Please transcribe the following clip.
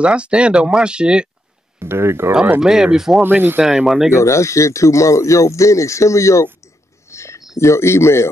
I stand on my shit. There you go. right I'm a man there. Before I'm anything, my nigga. Yo, that shit too mother. Yo, Phoenix, send me your email.